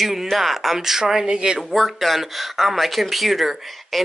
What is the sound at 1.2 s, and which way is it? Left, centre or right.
Speech, centre.